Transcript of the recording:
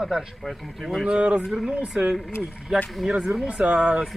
Дальше, поэтому ты Он развернулся, ну, я не развернулся, а.